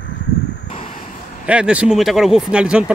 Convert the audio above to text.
Nesse momento agora eu vou finalizando para